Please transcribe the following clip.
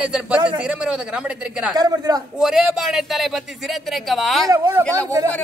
10 சிரம் 20 கரம் எடுத்திருக்கிறார். ஒரே பானை தலை 10 சிரத்திருக்கவா? ஒவ்வொரு.